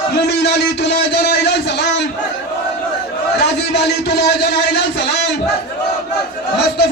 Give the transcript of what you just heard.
মুমিন আলী তোমায় জানাই লাল সালাম। রাজীব আলী তোমায় জানাই লাল সালাম। মোস্তফা।